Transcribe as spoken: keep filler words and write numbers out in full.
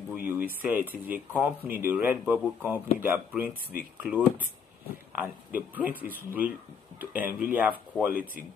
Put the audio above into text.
You will say it is a company, the Redbubble company, that prints the clothes, and the print is real and really have quality.